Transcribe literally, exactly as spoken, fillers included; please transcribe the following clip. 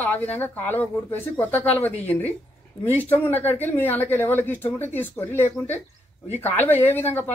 ఆ విధంగా కాలువ కూడిపేసి కొత్త కాలువ తీయండి. మీ ఇష్టం ఉన్న కాడికి మీ అలాగే ఎవరికి ఇష్టం ఉంటే తీసుకోరి, లేకుంటే ఈ కాలువ ఏ విధంగా.